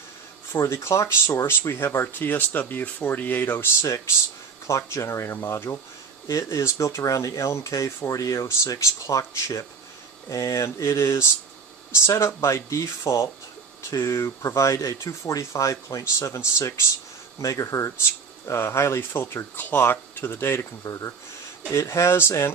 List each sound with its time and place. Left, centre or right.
0.5 s speech: left
4.6 s speech: left
6.2 s speech: left
16.0 s speech: left
17.4 s speech: left
18.4 s speech: left
20.8 s speech: left
21.6 s speech: left